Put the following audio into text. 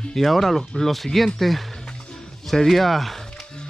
Y ahora lo siguiente sería